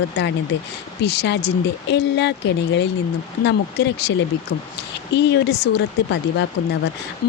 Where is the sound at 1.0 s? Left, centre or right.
Left.